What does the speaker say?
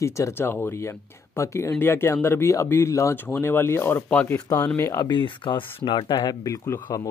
की चर्चा हो रही है। बाकी इंडिया के अंदर भी अभी लॉन्च होने वाली है और पाकिस्तान में अभी इसका सन्नाटा है, बिल्कुल खामोश।